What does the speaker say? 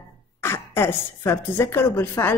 S. فبتذكروا بالفعل.